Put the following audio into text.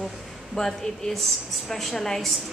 But it is specialized.